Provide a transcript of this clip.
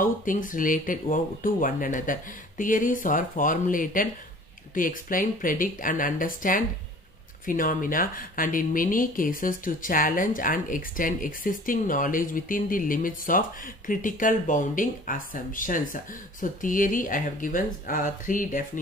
How things related to one another. Theories are formulated to explain, predict and understand phenomena, and in many cases to challenge and extend existing knowledge within the limits of critical bounding assumptions. So theory, I have given three definitions.